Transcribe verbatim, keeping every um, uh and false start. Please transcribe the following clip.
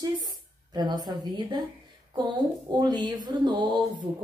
Para nossa vida com o livro novo.